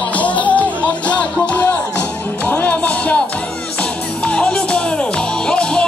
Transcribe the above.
Mackan, kom igen! Kom igen, Mackan! Allihopa här nu! Bra.